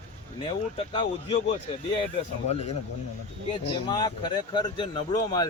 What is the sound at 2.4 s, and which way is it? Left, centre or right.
Speech, left.